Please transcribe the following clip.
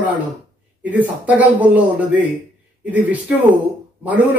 పురాణం. ఇది సప్తకల్పంలో ఉన్నది. ఇది విష్ణువు మనువును